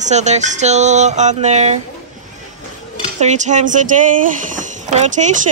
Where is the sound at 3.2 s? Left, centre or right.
Right.